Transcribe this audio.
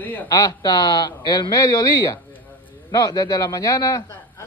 hasta el mediodía. No, desde la mañana.